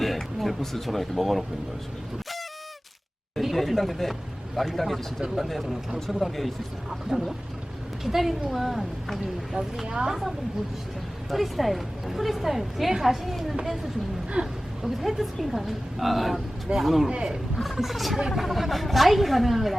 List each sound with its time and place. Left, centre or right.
0.0 s a sound: centre
0.9 s a woman's voice: centre
3.4 s a woman's voice: centre
7.1 s speech: centre
8.0 s a woman's voice: centre
9.8 s speech: right
11.3 s a woman's voice: centre
14.4 s speech: right
14.8 s a woman's voice: centre
17.1 s speech: right
17.7 s a woman's voice: centre